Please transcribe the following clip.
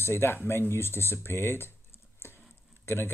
See, that menu's disappeared. Going to